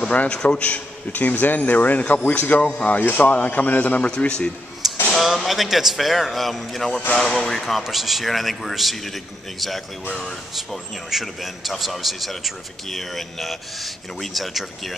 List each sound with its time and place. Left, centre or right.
0.1 s speech: left
4.8 s a sound: centre
5.2 s a man's voice: centre
7.8 s a man's voice: centre